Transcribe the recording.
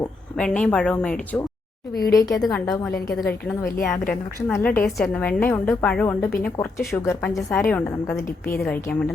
വെണ്ണയും പഴവും മേടിച്ചു. വീഡിയോയ്ക്കകത്ത് കണ്ട പോലെ എനിക്കത് കഴിക്കണമെന്ന് വലിയ ആഗ്രഹമായിരുന്നു. പക്ഷെ നല്ല ടേസ്റ്റായിരുന്നു. വെണ്ണയുണ്ട്, പഴമുണ്ട്, പിന്നെ കുറച്ച് ഷുഗർ, പഞ്ചസാരയുണ്ട് നമുക്കത് ഡിപ്പ് ചെയ്ത് കഴിക്കാൻ വേണ്ടി.